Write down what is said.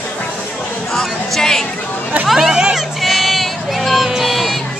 Oh, Jake. Oh, yeah, Jake. We love Jake.